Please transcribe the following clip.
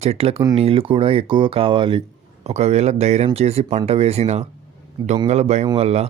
చెట్లకు నీళ్ళు కూడా ఎక్కువ కావాలి. ఒకవేళ ధైర్యం చేసి పంట వేసినా దొంగల భయం వల్ల.